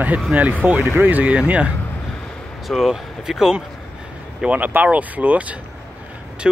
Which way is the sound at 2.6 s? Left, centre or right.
Centre.